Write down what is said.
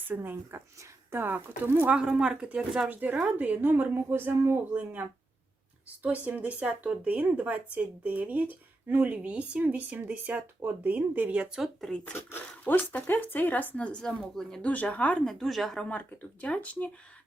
Синенька. Так, тому агромаркет, як завжди, радує. Номер мого замовлення 171 29 08 81 930. Ось таке в цей раз на замовлення. Дуже гарне, дуже агромаркету вдячні.